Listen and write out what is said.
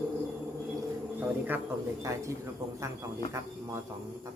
สวัสดีครับ ผมเด็กชายชินพงษ์สร้างทองดีครับม.2/